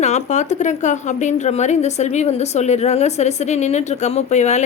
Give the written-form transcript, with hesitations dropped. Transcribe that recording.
நான் பாத்துக்கிறேன்க்கா அப்படின்ற மாதிரி இந்த செல்வி வந்து சொல்லிடுறாங்க. சரி சரி நின்றுட்டு இருக்காம போய் வேலை.